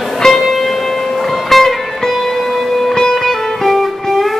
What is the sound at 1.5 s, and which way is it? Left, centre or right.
Music, centre.